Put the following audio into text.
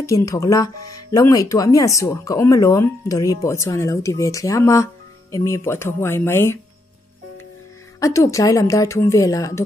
Takin thawk la, lo ngaihtuah miah suh, ka awm alawm, Dory pawh chuan a lo ti ve thliam a, Amy pawh a thaw huai mai. A tuk tlai lam dar thum velah.